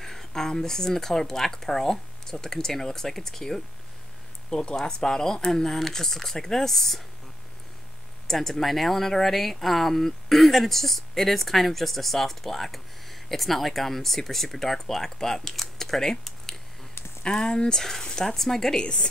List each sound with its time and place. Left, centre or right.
0.0 s speech: centre
4.5 s speech: left; by 7.0 s centre
8.3 s speech: centre
18.8 s speech: left